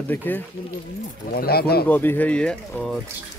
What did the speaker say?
देखिए फूल गोभी है ये, और।